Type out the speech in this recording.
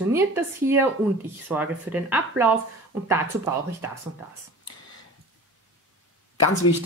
Funktioniert das hier und ich sorge für den Ablauf und dazu brauche ich das und das. Ganz wichtig.